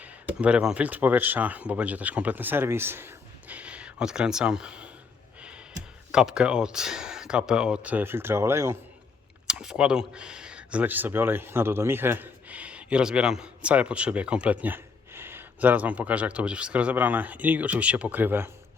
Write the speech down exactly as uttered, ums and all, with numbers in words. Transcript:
Wyrywam filtr powietrza, bo będzie też kompletny serwis. Odkręcam kapkę od, kapę od filtra oleju, wkładu. Zleci sobie olej na dół do michy i rozbieram całe podszybie kompletnie. Zaraz Wam pokażę, jak to będzie wszystko rozebrane i oczywiście pokrywę.